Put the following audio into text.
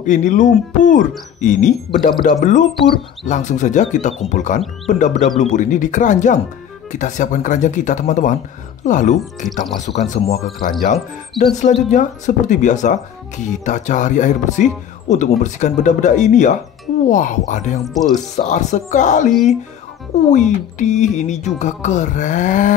Ini lumpur. Ini benda-benda berlumpur. Langsung saja kita kumpulkan benda-benda berlumpur ini di keranjang. Kita siapkan keranjang kita, teman-teman. Lalu kita masukkan semua ke keranjang. Dan selanjutnya seperti biasa kita cari air bersih untuk membersihkan benda-benda ini ya. Wow, ada yang besar sekali. Widih, ini juga keren.